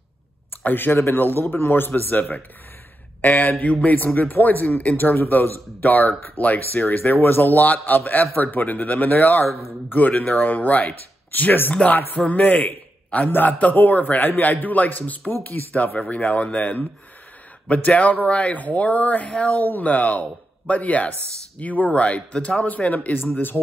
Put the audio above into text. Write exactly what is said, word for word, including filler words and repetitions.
I should have been a little bit more specific. And you made some good points in, in terms of those dark, like, series. There was a lot of effort put into them, and they are good in their own right. Just not for me. I'm not the horror fan. I mean, I do like some spooky stuff every now and then. But downright horror? Hell no. But yes, you were right. The Thomas fandom isn't this whole